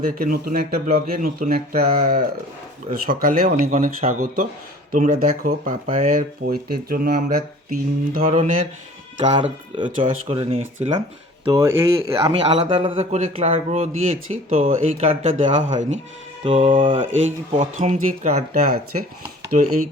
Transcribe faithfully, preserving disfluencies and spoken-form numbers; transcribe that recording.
তোমাদেরকে নতুন একটা ব্লগে নতুন একটা সকালে অনেক অনেক স্বাগত। তোমরা দেখো, পাপায়ের পৈতের জন্য আমরা তিন ধরনের কার্ড চয়েস করে নিয়ে এসেছিলাম। তো এই আমি আলাদা আলাদা করে কার্ডগুলো দিয়েছি, তো এই কার্ডটা দেওয়া হয়নি। তো এই প্রথম যে কার্ডটা আছে, তো এই।